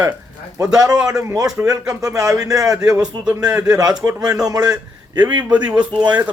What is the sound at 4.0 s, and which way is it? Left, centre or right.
Speech, right.